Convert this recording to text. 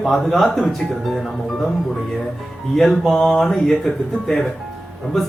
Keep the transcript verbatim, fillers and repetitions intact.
பாதுகாத்து வச்சுக்கிறது நம்ம உடம்புடைய இயல்பான இயக்கத்திற்கு தேவை. ரொம்ப.